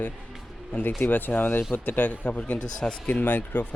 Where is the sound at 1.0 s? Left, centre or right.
Left.